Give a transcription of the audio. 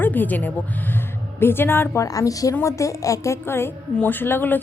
ভেজে নেব। ভেজে নেওয়ার পর আমি সের মধ্যে এক এক করে মশলাগুলো।